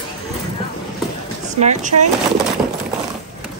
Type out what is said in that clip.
Smart tray.